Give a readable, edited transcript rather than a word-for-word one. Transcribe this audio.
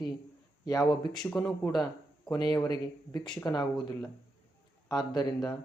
ಯಾವ ಭಿಕ್ಷುಕನೂ ಕೂಡ ಕೊನೆಯವರೆಗೆ ಭಿಕ್ಷುಕನಾಗುವುದಿಲ್ಲ. ಆದ್ದರಿಂದ.